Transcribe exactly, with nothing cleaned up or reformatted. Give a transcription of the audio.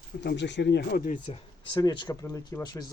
Там же херня. О, дивіться, синичка прилетіла щось.